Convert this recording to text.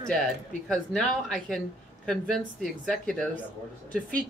Dead, because now I can convince the executives to feature.